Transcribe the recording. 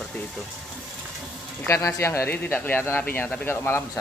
Seperti itu. Ini karena siang hari tidak kelihatan apinya, tapi kalau malam bisa.